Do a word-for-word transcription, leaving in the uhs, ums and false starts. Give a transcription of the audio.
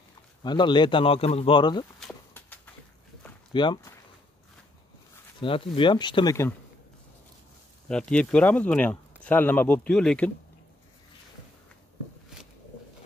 Mana leta nokimiz bor edi. Bu ham bu ham pishdimikin? Yeb ko'ramiz buni ham. Sal nima bo'pti-yu, lekin.